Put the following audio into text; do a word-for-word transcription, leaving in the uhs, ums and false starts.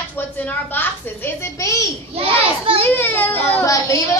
What's in our boxes? Is it B? Yes. But leave it.